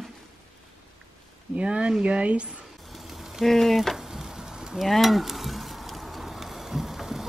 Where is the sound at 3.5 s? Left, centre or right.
Centre.